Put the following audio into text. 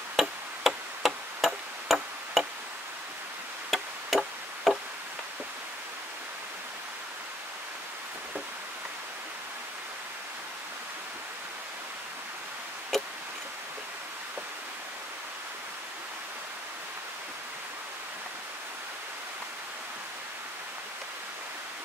(no speech)